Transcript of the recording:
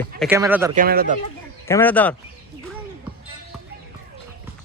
Camera ধর, camera ধর, camera ধর।